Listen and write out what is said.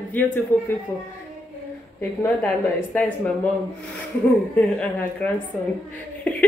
Beautiful people. Ignore that noise. That is my mom and her grandson.